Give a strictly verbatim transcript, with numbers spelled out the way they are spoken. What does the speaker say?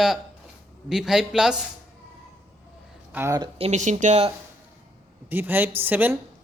V five plus, আর এই মেশিনটা V five seven.